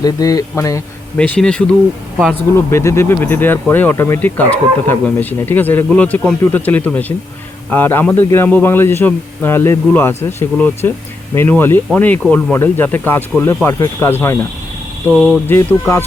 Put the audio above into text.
লেদে মানে মেশিনে শুধু পার্টসগুলো বেঁধে দেবে, বেঁধে দেওয়ার পরে অটোমেটিক কাজ করতে থাকবে মেশিনে, ঠিক আছে। এগুলো হচ্ছে কম্পিউটার চালিত মেশিন। আর আমাদের গ্রাম্য বাংলায় যেসব লেদগুলো আছে সেগুলো হচ্ছে ম্যানুয়ালি, অনেক ওল্ড মডেল, যাতে কাজ করলে পারফেক্ট কাজ হয় না। তো যেহেতু কাজ